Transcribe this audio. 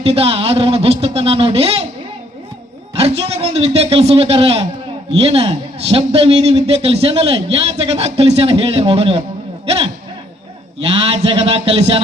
ಆದ್ರ ಅವನ ದುಷ್ಟತನ ನೋಡಿ ಅರ್ಜುನಗೊಂದು ವಿದ್ಯೆ ಕಲಿಸ್ಬೇಕಾರ ಏನ ಶಬ್ದ ವೀಧಿ ವಿದ್ಯೆ ಕಲಿಸ್ಯಾನಲ್ಲ, ಯಾ ಜಗದಾಗ ಕಲಿಸ್ಯಾನ ಹೇಳಿ ನೋಡೋಣ ಇವತ್ತು. ಏನ ಯಾ ಜಗದಾಗ ಕಲಿಸ್ಯಾನ?